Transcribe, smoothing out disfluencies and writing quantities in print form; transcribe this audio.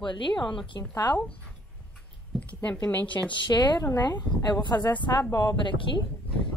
Ali, ó, no quintal. Aqui tem pimentinha de cheiro, né? Aí eu vou fazer essa abóbora aqui.